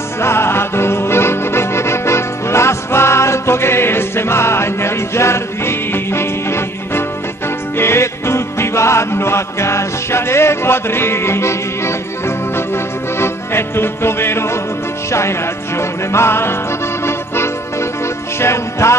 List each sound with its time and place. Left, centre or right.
0.2 s music: left